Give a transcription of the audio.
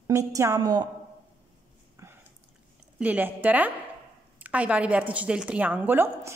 Mettiamo le lettere ai vari vertici del triangolo.